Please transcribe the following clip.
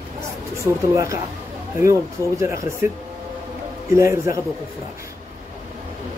Suurat Alwaaqica habeen walba 7 jeer akhrisid, Ilaahay irsaaqada ku furaa.